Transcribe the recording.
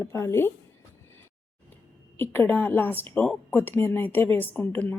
కలపాలి. ఇక్కడ లాస్ట్లో కొత్తిమీరని అయితే వేసుకుంటున్నాను.